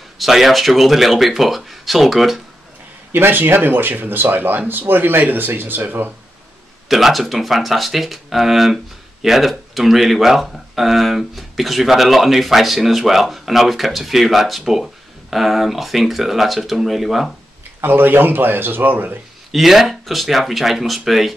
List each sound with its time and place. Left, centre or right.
0.2 s speech: centre
3.1 s speech: right
6.9 s speech: centre
17.8 s speech: right
19.5 s speech: centre